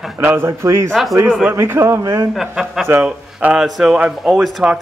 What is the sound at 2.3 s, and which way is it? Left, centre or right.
Speech, centre.